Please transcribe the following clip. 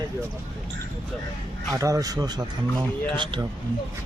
1857 খ্রিস্টাব্দ।